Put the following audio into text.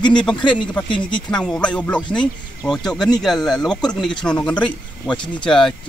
Kini pynkhreh ni ka parking ki khnang wow lait wow block chini, wow chok kani ka la wa kut kani ka chnong Nongkynrih, wa chini cha